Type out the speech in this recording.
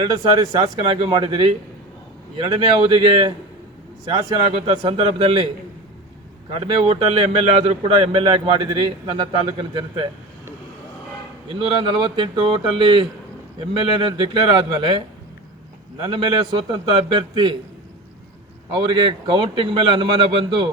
ಎರಡು ಸಾರಿ ಶಾಸಕನಾಗಿ ಮಾಡಿದಿರಿ. ಎರಡನೇ ಅವಧಿಗೆ ಶಾಸಕನಾಗುವಂಥ ಸಂದರ್ಭದಲ್ಲಿ ಕಡಿಮೆ ಓಟಲ್ಲಿ MLA ಆದರೂ ಕೂಡ MLA ಆಗಿ ಮಾಡಿದಿರಿ. ನನ್ನ ತಾಲೂಕಿನ ಜನತೆ 248 ಓಟಲ್ಲಿ MLA declare ಆದಮೇಲೆ ನನ್ನ ಮೇಲೆ ಸೋತಂಥ ಅಭ್ಯರ್ಥಿ ಅವರಿಗೆ ಕೌಂಟಿಂಗ್ ಮೇಲೆ ಅನುಮಾನ ಬಂದು.